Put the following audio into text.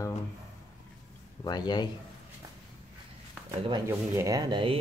Vài giây. Rồi các bạn dùng dẻ để.